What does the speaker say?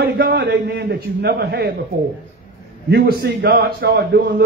To God, amen, that you've never had before. You will see God start doing little